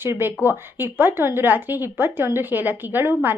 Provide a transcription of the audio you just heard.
ಇರಬೇಕು. 21 ರಾತ್ರಿ 21 ಏಲಕ್ಕಿಗಳು.